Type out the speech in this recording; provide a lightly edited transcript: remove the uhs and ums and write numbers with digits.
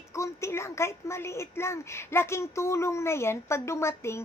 Kunti lang, kahit maliit lang. Laking tulong na yan pag dumating.